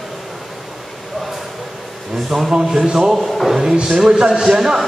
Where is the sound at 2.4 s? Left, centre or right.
Right.